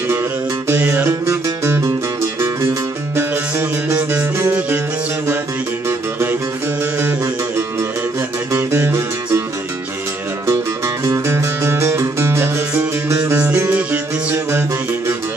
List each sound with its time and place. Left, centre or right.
0.1 s music: right
3.2 s music: right
11.2 s music: right